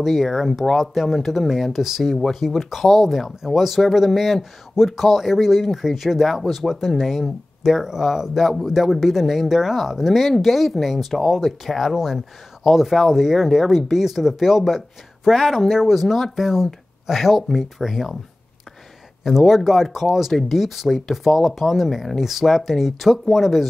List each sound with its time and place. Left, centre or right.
0.0 s speech: centre
2.0 s speech: centre
19.2 s speech: centre